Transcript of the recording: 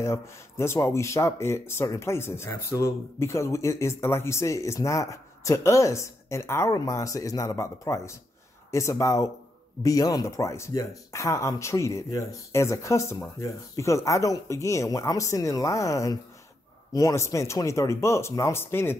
That's why we shop at certain places. Absolutely. Because it's like you said, it's not to us, and our mindset is not about the price. It's about beyond the price. Yes. How I'm treated. Yes. As a customer. Yes. Because I don't, again, when I'm sitting in line, want to spend 20, 30 bucks, when I'm spending